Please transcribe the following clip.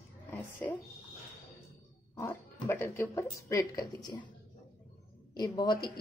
ऐसे, और बटर के ऊपर स्प्रेड कर दीजिए। ये बहुत ही